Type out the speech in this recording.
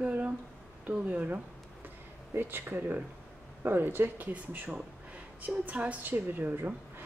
Doluyorum ve çıkarıyorum. Böylece kesmiş oldum. Şimdi ters çeviriyorum.